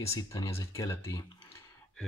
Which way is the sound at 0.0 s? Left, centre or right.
Centre.